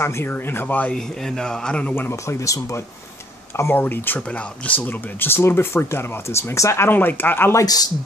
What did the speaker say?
I'm here in Hawaii, and I don't know when I'm gonna play this one, but I'm already tripping out just a little bit freaked out about this, man. Because I don't like, I like